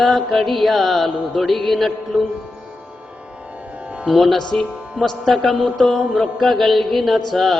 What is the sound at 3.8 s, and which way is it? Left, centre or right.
Music, right.